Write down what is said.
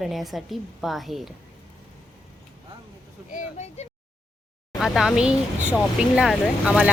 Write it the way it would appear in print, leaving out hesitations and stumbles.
करण्यासाठी बाहेर. आता आम्ही शॉपिंगला आलो आहे. आम्हाला.